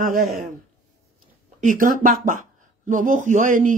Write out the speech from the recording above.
ghẹ igan kpakpa ne ọ vbe okhiọ ẹre ni.